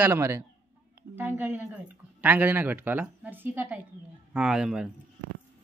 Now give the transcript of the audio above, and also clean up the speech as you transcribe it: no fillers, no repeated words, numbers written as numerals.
మరి ట్యాంక్ కడిగినాక పెట్టుకో. ట్యాంక్ కడిగినాక పెట్టుకోవాలా? మరి చీకటి అవుతుంది. అదే మరి.